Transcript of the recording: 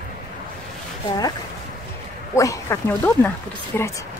Так. Ой, как неудобно. Буду собирать.